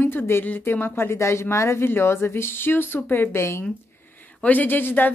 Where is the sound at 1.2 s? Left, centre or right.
Left.